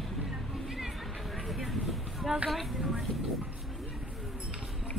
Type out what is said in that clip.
Biraz daha gidelim.